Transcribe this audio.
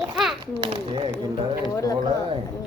ค่ะ โอเคกินเลยโชว์เลย